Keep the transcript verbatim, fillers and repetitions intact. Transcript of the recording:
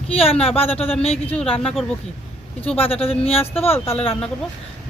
কি আর না, বাজার টাজার নেই কিছু, রান্না করবো কি? কিছু বাজার টাজার নিয়ে আসতে বল, তাহলে রান্না করবো।